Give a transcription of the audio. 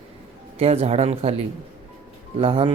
त्या झाडांखाली लहान.